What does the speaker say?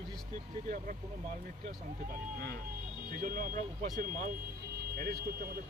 District থেকে আমরা কোনো মাল মেটেরিয়ালস আনতে পারি না, সেই জন্য আমরা উপাসের মাল অ্যারেঞ্জ করতে আমাদের।